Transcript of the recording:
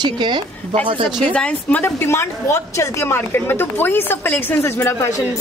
ठीक है, बहुत अच्छे डिजाइन, मतलब डिमांड बहुत चलती है मार्केट में, तो वही सब कलेक्शन अजमेरा फैशन।